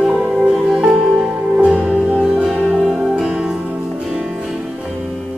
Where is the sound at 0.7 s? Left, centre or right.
Centre.